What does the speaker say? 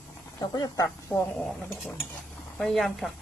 เราก็จะตักฟองออกนะทุกคน พยายามตัก